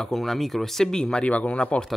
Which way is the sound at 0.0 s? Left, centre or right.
Centre.